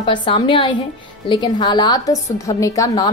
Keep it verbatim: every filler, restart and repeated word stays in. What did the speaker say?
पर सामने आए हैं, लेकिन हालात सुधरने का नाम।